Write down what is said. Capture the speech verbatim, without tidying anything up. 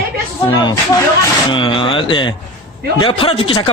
어, 어, 예. 내가 팔아줄게, 잠깐.